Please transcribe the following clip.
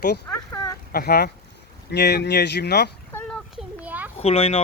Aha. Aha. Nie, nie zimno? Koloki nie. Hulajnoga.